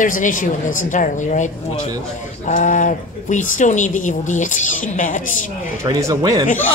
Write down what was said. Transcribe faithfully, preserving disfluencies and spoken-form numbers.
There's an issue in this entirely, right? Which is? Uh, we still need the Evil Deity match. Well, Trey needs a win.